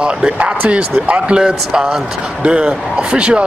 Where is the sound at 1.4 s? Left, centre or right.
Centre.